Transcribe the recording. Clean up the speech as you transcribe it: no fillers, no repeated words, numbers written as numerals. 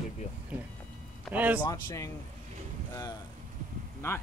Good view. Yeah. I'll be launching, not.